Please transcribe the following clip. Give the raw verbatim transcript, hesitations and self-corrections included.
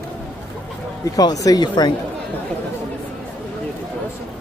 You can't see you, Frank.